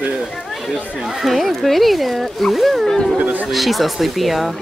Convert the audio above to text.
Hey, pretty though. Ooh. She's so sleepy, y'all.